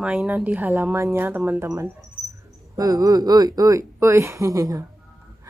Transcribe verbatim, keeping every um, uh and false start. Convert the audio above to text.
Mainan di halamannya teman-teman. Oi, oi, oi, oi, oi.